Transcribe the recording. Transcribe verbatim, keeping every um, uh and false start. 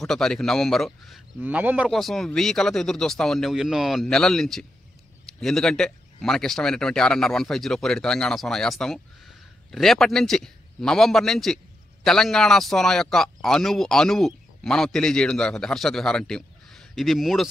ఒకటో తారీఖు November. November కోసం వెయ్యి కళ్ళతో ఎదురు చూస్తూ ఉన్నాము ఎన్నో నెలల నుంచి. ఎందుకంటే మనకిష్టమైనటువంటి R N R one five zero four eight Telangana Sona వేస్తాము. రేపటి నుంచి నవంబర్ నుంచి తెలంగాణ సోనా యొక్క అణువు అణువు మనం తెలియజేయడం జరుగుతుంది. హర్షద్ విహారం టీం ఇది మూడు.